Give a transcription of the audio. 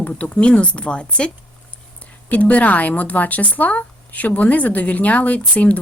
Добуток мінус 20. Підбираємо два числа, щоб вони задовільняли цим.